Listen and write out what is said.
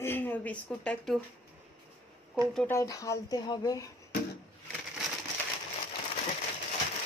বিস্কুটটা একটু কৌটোটায় ঢালতে হবে।